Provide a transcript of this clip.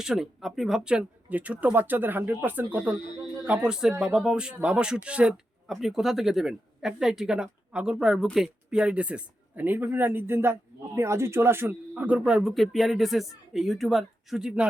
আপনি ভাবছেন যে ছোট্ট বাচ্চাদের 100% কটন কাপড় সেট বা বাবা স্যুট সেট আপনি কোথা থেকে দেবেন? একটাই ঠিকানা, আগরপাড়ার বুকে পিয়ারি ড্রেসেস। নির্ভাবনা নির্দ্বিধায় আপনি আজই চলে আসুন আগরপাড়ার বুকে পিয়ারি ড্রেসেস, এই ইউটিউবার সুজিত না।